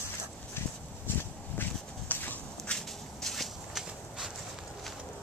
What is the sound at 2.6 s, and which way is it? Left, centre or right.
Walk, centre.